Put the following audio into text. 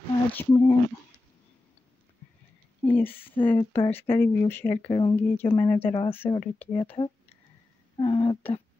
आज मैं इस पर्स का रिव्यू शेयर करूंगी जो मैंने दराज से ऑर्डर किया था।